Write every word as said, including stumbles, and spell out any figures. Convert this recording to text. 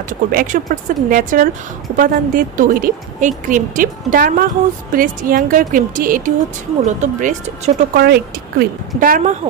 করবে। একশো percent natural উপাদান দিয়ে তৈরি এই ক্রিমটি। Derma house breast younger ক্রিমটি, এটি হচ্ছে মূলত ব্রেস্ট ছোট করার একটি ক্রিম। ডার্মা।